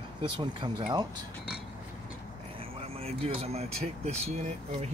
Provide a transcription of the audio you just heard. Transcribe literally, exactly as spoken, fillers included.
This one comes out. And what I'm gonna do is I'm gonna take this unit over here.